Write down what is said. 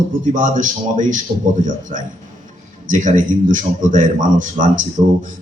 প্রতিবাদ সমাবেশ ও পদযাত্রায়, যেখানে হিন্দু সম্প্রদায়ের মানুষ লাঞ্ছিত।